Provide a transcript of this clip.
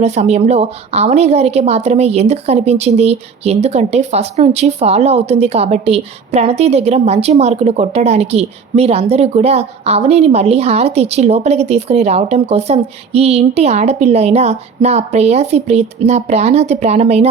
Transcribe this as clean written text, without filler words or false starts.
సమయంలో అవని గారికి మాత్రమే ఎందుకు కనిపించింది? ఎందుకంటే ఫస్ట్ నుంచి ఫాలో అవుతుంది కాబట్టి. ప్రణతి దగ్గర మంచి మార్కులు కొట్టడానికి మీరందరూ కూడా అవనిని మళ్ళీ హారతి ఇచ్చి లోపలికి తీసుకుని రావటం కోసం ఈ ఇంటి ఆడపిల్ల అయిన నా ప్రేయాసి నా ప్రాణాతి ప్రాణమైన.